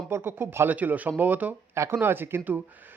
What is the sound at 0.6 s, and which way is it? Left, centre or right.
A man's voice, right.